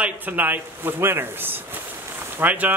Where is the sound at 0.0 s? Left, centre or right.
Right.